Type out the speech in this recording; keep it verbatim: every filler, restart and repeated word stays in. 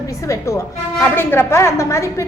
Piece வெட்டுவோம். அப்படிங்கிறப்ப அந்த மதிப்பீட்டு.